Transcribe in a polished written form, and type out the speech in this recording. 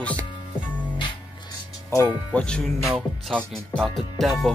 Oh, what you know, talking about the devil.